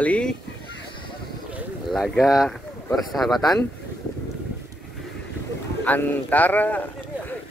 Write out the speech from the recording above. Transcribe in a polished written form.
Laga persahabatan antara.